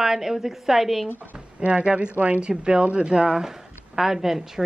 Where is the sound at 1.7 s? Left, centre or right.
Right.